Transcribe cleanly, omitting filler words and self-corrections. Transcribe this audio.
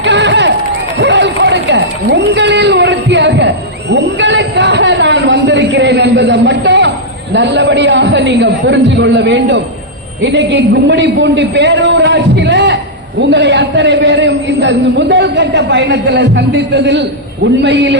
குரல் கொடுக்க உங்களில் ஒருத்தியாக உங்களுக்காக நான் வந்திருக்கிறேன் என்பதை மட்டும் நல்லபடியாக நீங்க புரிஞ்சு கொள்ள வேண்டும். இன்னைக்கு கும்மிடிப்பூண்டி பேரூராட்சியில உங்களை அத்தனை பேரும் இந்த முதல் கட்ட பயணத்தில் சந்தித்ததில் உண்மையிலே.